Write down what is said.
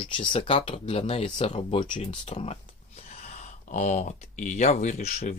Секатор для неї — це робочий інструмент. От, і я вирішив.